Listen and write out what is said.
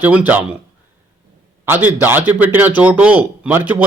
ఉంచాము. అది దాచిపెట్టిన చోటు మర్చిపోయాము.